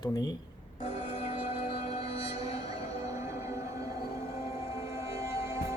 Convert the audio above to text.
ตรงนี้